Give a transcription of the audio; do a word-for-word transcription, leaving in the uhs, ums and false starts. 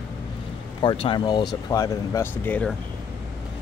Part-time role as a private investigator.